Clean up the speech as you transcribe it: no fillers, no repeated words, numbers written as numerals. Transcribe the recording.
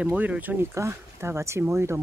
모이를 주니까 다 같이 모이도.